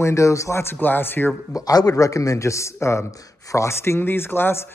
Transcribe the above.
Windows, lots of glass here. I would recommend just frosting these glass.